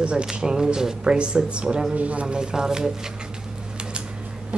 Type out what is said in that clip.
Or chains or bracelets, whatever you want to make out of it.